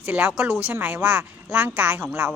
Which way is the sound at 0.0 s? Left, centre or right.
Right.